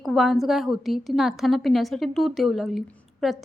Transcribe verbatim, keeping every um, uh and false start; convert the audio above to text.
एक वांझ गाय होती, ती नाथांना पिण्यासाठी दूध देऊ लागली. प्रत्येक.